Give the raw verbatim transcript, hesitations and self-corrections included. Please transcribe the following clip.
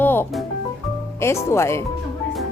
ก เอ๊ะสวย